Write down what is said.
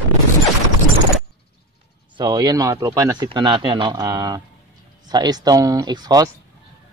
So yan mga tropa, nasit na natin ano, sa istong exhaust.